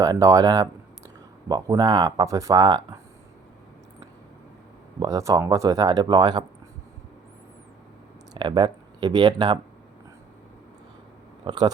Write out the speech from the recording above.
Android แล้วนะครับ เบาะคู่หน้าปรับไฟฟ้า เบาะสองก็สวยสะอาดเรียบร้อยครับ Airbag ABS นะครับ รถก็